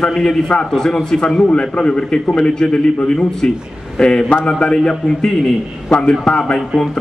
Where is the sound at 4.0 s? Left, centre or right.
Centre.